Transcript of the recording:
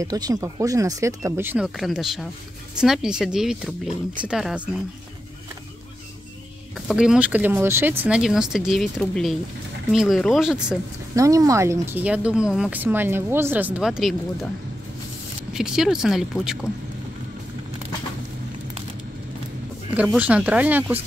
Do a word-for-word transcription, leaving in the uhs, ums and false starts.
Это очень похоже на след от обычного карандаша. Цена пятьдесят девять рублей. Цвета разные. Погремушка для малышей, цена девяносто девять рублей. Милые рожицы, но они маленькие. Я думаю, максимальный возраст два-три года. Фиксируется на липучку. Горбуша натуральная, куски.